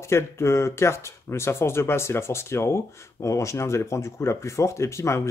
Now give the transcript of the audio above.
Quelle carte, sa force de base, c'est la force qui est en haut. En général, vous allez prendre du coup la plus forte. Et puis, vous